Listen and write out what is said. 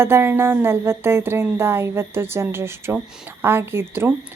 ಸಾಧಾರಣ 45ರಿಂದ 50 ಜನರಷ್ಟು ಆಗಿದ್ದರು.